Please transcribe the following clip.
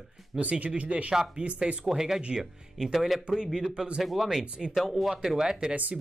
no sentido de deixar a pista escorregadia. Então ele é proibido pelos regulamentos. Então o water wetter é seguro.